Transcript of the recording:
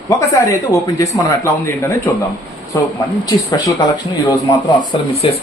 ఒకసారి అయితే ఓపెన్ చేసి మనం ఎట్లా ఉంది ఏంటనేది చూద్దాం. సో మంచి స్పెషల్ కలెక్షన్ ఈ రోజు మాత్రం అస్సలు మిస్.